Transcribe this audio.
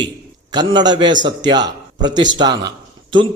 ಕನ್ನಡವೇ ಸತ್ಯ ಪ್ರತಿಷ್ಠಾನ.